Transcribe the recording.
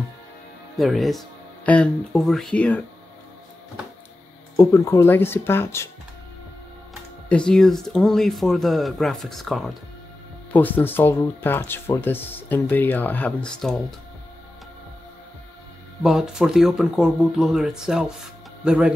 There it is. And over here, OpenCore Legacy Patch is used only for the graphics card. Post-install root patch for this NVIDIA I have installed. But for the OpenCore bootloader itself, the